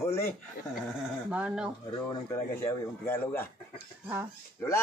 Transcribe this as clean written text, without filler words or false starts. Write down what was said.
Huli. Mano? Marunong talaga siya yung Tagalog ah. Ha? Lola!